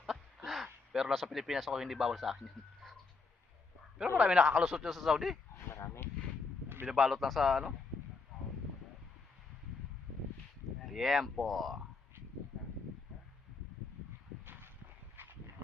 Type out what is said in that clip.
Pero nasa Pilipinas ako, hindi bawal sa akin yun. Pero marami nakakalusot yun sa Saudi. Marami. Binabalot lang sa ano. Liempo.